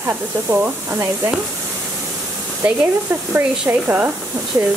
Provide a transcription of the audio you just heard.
Had this before, amazing. They gave us a free shaker, which is